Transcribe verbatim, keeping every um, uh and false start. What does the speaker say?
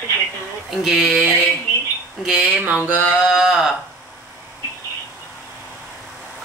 Nggih. Nggih, monggo.